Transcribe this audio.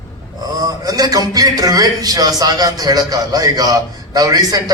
ಅಂದ್ರೆ complete revenge ಸಾಗ ಅಂತ ಹೇಳಕ್ಕಾಗಲ್ಲ. ಈಗ ನಾವು ರೀಸೆಂಟ್.